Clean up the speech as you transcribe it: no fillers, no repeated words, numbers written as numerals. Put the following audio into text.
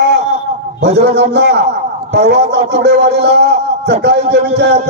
बजरंगांना परवा आटुगडेवाडीला सकाळी देवीच्या.